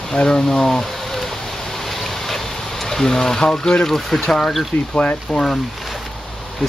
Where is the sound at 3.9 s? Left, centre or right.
Centre.